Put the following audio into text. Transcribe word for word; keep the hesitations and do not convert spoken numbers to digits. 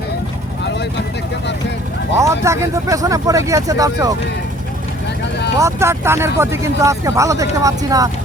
আর ওই পাশে দেখতে পাচ্ছেন পদ্মা কিন্তু পেছনে পড়ে গিয়েছে দর্শক। পদ্মার টানের গতি কিন্তু আজকে ভালো দেখতে পাচ্ছি না।